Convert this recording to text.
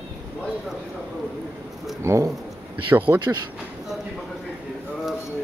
Ну, еще хочешь?